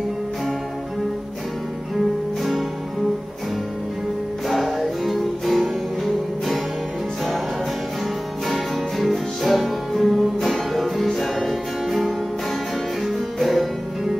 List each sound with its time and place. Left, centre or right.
4.5 s music: centre
8.5 s music: centre